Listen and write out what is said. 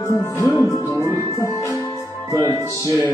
Cuvântul tăcere.